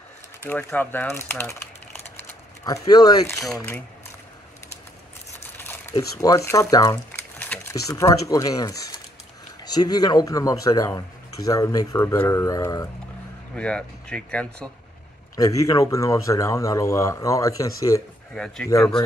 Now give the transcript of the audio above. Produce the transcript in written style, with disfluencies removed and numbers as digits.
I feel like top down, it's not. I feel like showing me. It's top down. Okay. It's the Prodigal hands. See if you can open them upside down, because that would make for a better. We got Jake Guentzel. If you can open them upside down, that'll. Oh, I can't see it. I got Jake You got to bring